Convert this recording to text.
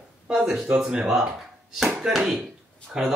まず1つ目は、しっかり体